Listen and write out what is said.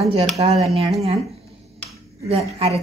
ചേർക്കാതെ തന്നെയാണ് ഞാൻ ഇത്.